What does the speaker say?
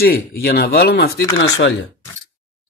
Για να βάλουμε αυτή την ασφάλεια.